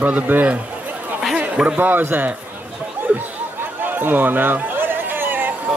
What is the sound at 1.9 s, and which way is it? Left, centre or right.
Speech, right.